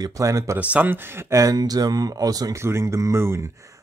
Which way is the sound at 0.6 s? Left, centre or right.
Centre.